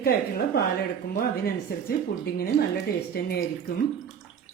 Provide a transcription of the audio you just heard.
ആയിട്ടുള്ള പാലെടുക്കുമ്പോൾ അതിനനുസരിച്ച് പുഡിങ്ങിന് നല്ല ടേസ്റ്റ് തന്നെയായിരിക്കും.